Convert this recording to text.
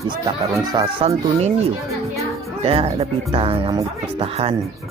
Pista karon sa Santo Niño. Kaya dapita nga among gipistahan.